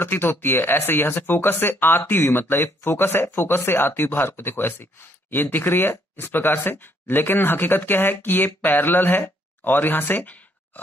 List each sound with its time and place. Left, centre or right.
0.0 s speech: left